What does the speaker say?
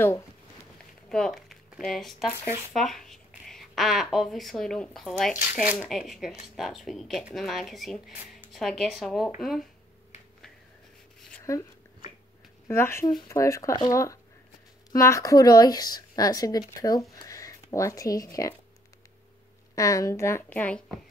So, got the stickers first. I obviously don't collect them, it's just that's what you get in the magazine. So I guess I'll open them. Russian players quite a lot. Marco Reus, that's a good pull. Will I take it? And that guy.